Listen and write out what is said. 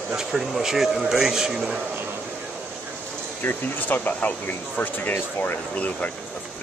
That's pretty much it in base, you know. Gary, can you just talk about how, I mean, the first two games Florida has really looked like